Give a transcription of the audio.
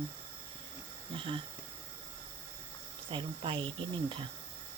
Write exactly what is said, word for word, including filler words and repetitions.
นะคะ ใส่ลงไปนิดหนึ่งค่ะ